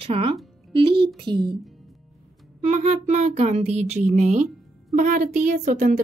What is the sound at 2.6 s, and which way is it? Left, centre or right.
Speech, right.